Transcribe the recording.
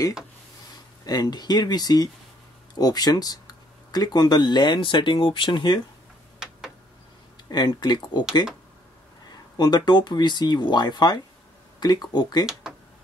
And here we see options. Click on the LAN setting option here and click OK. On the top we see Wi-Fi, click OK.